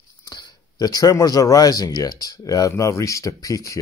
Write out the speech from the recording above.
The tremors are rising yet. They have not reached the peak